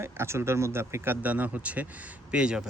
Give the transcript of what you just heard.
আঁচলটার মধ্যে আপনি কাঠদানা হচ্ছে পেয়ে যাবেন।